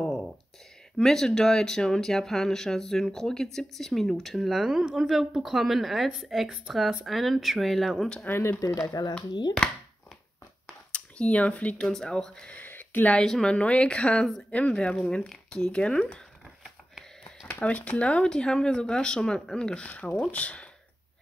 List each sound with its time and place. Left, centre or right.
0.0 s a sound: centre
1.0 s speech: centre
8.3 s speech: left
8.5 s speech: left
10.9 s speech: left
11.9 s speech: centre
12.4 s a sound: left
13.1 s a woman's voice: centre
17.5 s speech: left